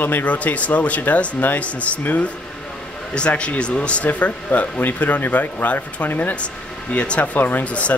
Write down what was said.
May rotate slow, which it does, nice and smooth. This actually is a little stiffer, but when you put it on your bike, ride it for 20 minutes, the Teflon rings will set.